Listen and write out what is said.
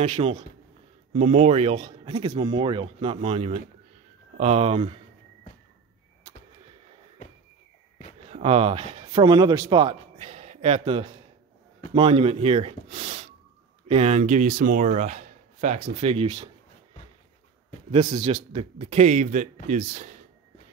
National Memorial. I think it's memorial, not monument. From another spot at the monument here and give you some more facts and figures. This is just the cave that is